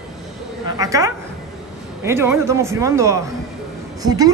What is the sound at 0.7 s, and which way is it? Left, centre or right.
Speech, centre.